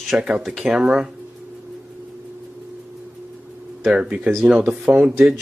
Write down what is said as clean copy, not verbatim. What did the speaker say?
Check out the camera there, because you know the phone did